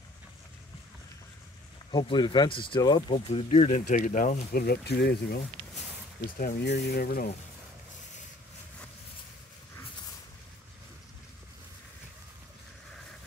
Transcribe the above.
Hopefully the fence is still up. Hopefully the deer didn't take it down. I put it up 2 days ago. This time of year, you never know.